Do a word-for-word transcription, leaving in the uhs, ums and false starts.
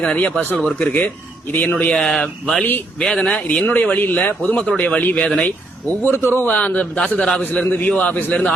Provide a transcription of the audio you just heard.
நிறைய personal work இருக்கு. இது என்னுடைய வலி வேதனை. இது என்னுடைய வலி இல்ல, பொதுமக்களுடைய வலி வேதனை. ஒவ்வொருத்தரும் அந்த தாசில்தார் ஆபீஸ்ல இருந்து, விஓ ஆபீஸ்ல இருந்து.